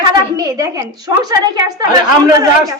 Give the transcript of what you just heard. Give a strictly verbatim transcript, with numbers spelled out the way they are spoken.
খারাপ মেয়ে দেখেন, সংসার রেখে আসছে। আরে আমনে যা।